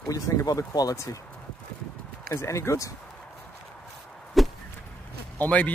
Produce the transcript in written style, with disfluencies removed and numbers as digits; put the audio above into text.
What do you think about the quality? Is it any good? Or maybe